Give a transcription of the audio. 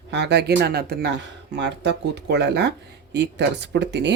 ಹಾಗಾಗಿ ನಾನು ಅದನ್ನು ಮಾಡ್ತಾ ಕೂತ್ಕೊಳ್ಳಲ್ಲ, ಈಗ ತರಿಸ್ಬಿಡ್ತೀನಿ.